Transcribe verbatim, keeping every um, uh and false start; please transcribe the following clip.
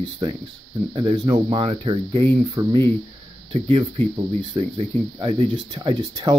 things, and, and there's no monetary gain for me to give people these things. They can, I, they just, I just tell